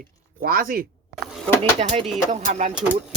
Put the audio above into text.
ขวาสิ ตัวนี้จะให้ดีต้องทำ run shoot.